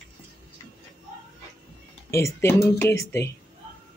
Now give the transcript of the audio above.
Este mɨnga este.